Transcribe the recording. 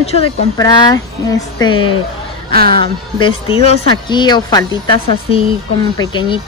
Mucho de comprar vestidos aquí o falditas así como pequeñitas.